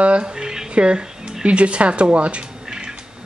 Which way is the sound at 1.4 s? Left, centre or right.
Right.